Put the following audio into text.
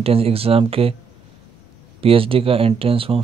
Entrance exam के PhD का entrance form.